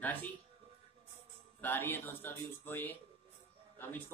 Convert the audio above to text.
राशि खा रही है दोस्तों अभी उसको ये, तो हम इसको।